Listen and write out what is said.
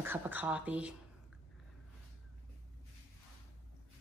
A cup of coffee.